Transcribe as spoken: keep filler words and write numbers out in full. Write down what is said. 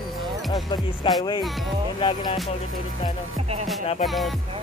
Tapos mag-Skyway. Yun lagi namin paulit-ulit na ano, napanood.